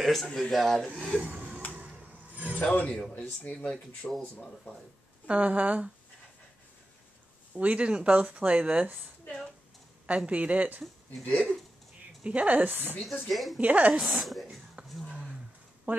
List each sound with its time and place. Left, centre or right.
0.0 s speech: centre
1.1 s a sound: right
2.5 s a man's voice: left
5.2 s speech: right
7.5 s speech: right
10.0 s speech: right
12.2 s a woman's voice: right
13.3 s speech: centre
13.6 s speech: right
13.9 s speech: centre
15.9 s speech: right